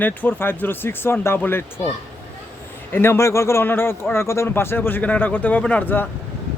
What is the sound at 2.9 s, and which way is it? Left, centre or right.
A man's voice, left.